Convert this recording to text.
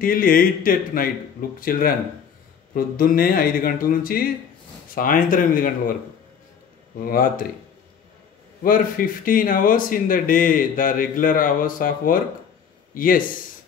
Till 8 at night. Look children, ప్రొద్దున్నే 5 గంటల నుంచి సాయంత్రం 8 గంటల వరకు రాత్రి. Were 15 hours in the day the regular hours of work? Yes.